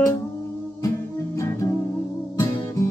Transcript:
(no speech)